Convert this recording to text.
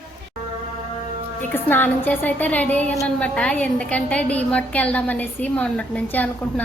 ఇక స్నానం చేసి అయితే రెడీ అయ్యాను అనమాట. ఎందుకంటే డీమార్ట్కి వెళ్దాం అనేసి మొన్నటి నుంచి అనుకుంటున్నాను.